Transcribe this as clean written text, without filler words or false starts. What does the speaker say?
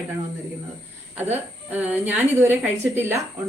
ആയിട്ടാണ് വന്നിരിക്കുന്നത്. അത് ഞാൻ ഇതുവരെ കഴിച്ചിട്ടില്ല.